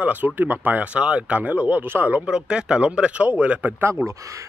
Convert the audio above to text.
Las últimas payasadas del Canelo. Bueno, tú sabes, el hombre orquesta, el hombre show, el espectáculo.